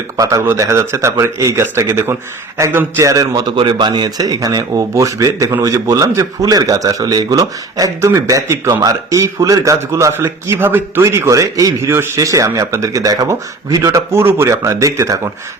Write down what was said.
পাতাগুলো দেখা যাচ্ছে। তারপরে এই গাছটাকে দেখুন একদম চেয়ারের মতো করে বানিয়েছে, এখানে ও বসবে। দেখুন ওই যে বললাম যে ফুলের গাছ, আসলে এগুলো একদমই ব্যতিক্রম। আর এই ফুলের গাছগুলো আসলে কিভাবে তৈরি করে এই ভিডিও শেষে আমি আপনাদেরকে দেখাবো। ভিডিওটা পুরোপুরি আপনারা দেখতে থাকুন।